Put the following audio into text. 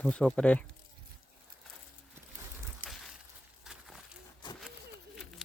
ભૂસો કરે.